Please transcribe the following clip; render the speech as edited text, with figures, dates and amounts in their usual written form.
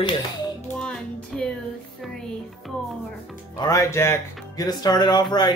Here. 1, 2, 3, 4. All right, Jack. Get us started off right.